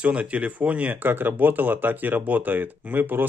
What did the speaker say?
Все на телефоне как работало, так и работает. Мы просто